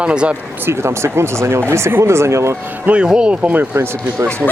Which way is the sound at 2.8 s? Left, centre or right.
Centre.